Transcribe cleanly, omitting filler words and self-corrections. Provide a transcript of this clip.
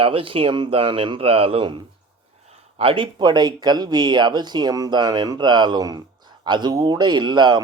அவசியம்தான் என்றாலும், அடிப்படை கல்வி அவசியம்தான் என்றாலும், அது கூட இல்லாமல்.